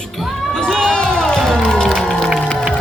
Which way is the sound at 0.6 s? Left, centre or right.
Centre.